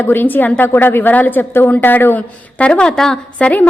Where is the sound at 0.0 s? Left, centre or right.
Left.